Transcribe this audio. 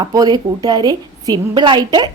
അപ്പോൾ അതേ കൂട്ടുകാരെ, സിമ്പിളായിട്ട്